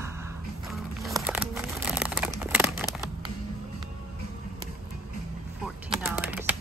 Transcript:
Oh, $14.